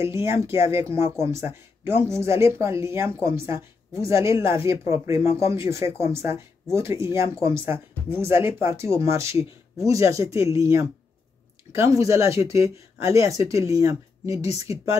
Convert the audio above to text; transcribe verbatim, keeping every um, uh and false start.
L'igname qui est avec moi comme ça. Donc, vous allez prendre l'igname comme ça. Vous allez laver proprement comme je fais comme ça. Votre igname comme ça. Vous allez partir au marché. Vous achetez l'igname. Quand vous allez acheter, allez acheter l'igname. Ne discute pas.